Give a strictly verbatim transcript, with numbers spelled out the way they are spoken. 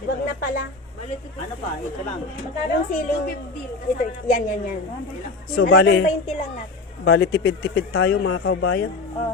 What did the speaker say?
Wag na pala. Ano pa? Ito lang. Yung siling, ito, yan, yan, yan. So bali, twenty lang natin. bali tipid-tipid tayo mga kaubayan.